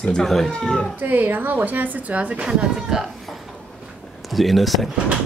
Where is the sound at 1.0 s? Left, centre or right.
Right.